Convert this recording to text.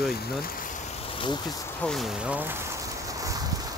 있는 오피스 타운이에요.